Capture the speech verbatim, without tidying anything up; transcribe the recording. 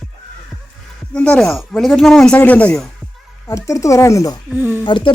ഇതെന്താ പറയുക, വെള്ളിക്കെട്ടിന് നമ്മൾ മനസ്സിലാക്കി എന്താ അറിയോ? അടുത്തടുത്ത് വരാനുണ്ടോ? അടുത്ത.